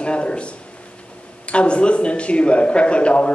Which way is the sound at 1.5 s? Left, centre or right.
Left.